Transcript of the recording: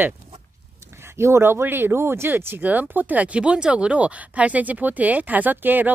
요 러블리 로즈 지금 포트가 기본적으로 8cm 포트에 5개의.